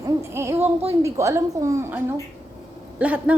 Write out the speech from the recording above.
Ewan ko, hindi ko alam kung ano. Lahat ng